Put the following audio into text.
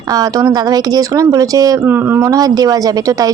তোমাদের দাদাভাইকে জিজ্ঞেস করলাম, বলেছে মনে হয় দেওয়া যাবে, তো তাই।